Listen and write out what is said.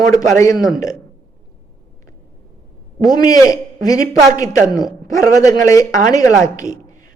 പറയുന്നുണ്ട്. ഭൂമിയെ വിരിപ്പാക്കി തന്നു, പർവ്വതങ്ങളെ ആണികളാക്കി.